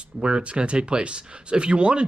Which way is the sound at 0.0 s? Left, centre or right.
Right.